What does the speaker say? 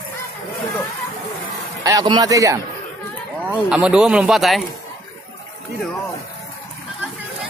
Ayo, aku melatih aja. Amun dua melompat, ai. Tidak.